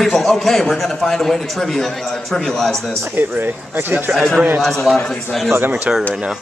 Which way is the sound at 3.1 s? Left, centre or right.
Right.